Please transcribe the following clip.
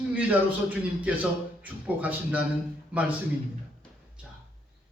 승리자로서 주님께서 축복하신다는 말씀입니다. 자,